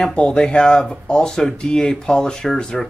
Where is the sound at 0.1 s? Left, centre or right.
Centre.